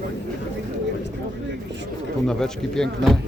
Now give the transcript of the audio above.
Tu noweczki piękne.